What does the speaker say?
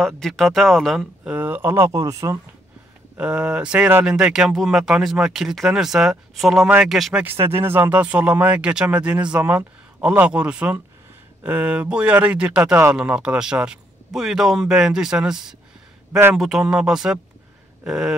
Dikkate alın. Allah korusun. Seyir halindeyken bu mekanizma kilitlenirse sollamaya geçmek istediğiniz anda sollamaya geçemediğiniz zaman Allah korusun. Bu uyarıyı dikkate alın arkadaşlar. Bu videomu beğendiyseniz beğen butonuna basıp